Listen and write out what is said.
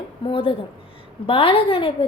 மோதகம். பாலகணபதி.